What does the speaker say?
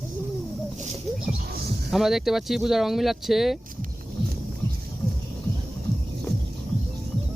আমরা দেখতে পাচ্ছি পূজা রং মিলাচ্ছে।